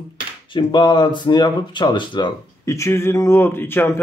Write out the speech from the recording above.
Şimdi bağlantısını yapıp çalıştıralım. 220 volt 2 amper.